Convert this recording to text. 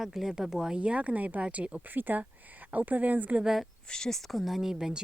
Gleba była jak najbardziej obfita, a uprawiając glebę, wszystko na niej będzie.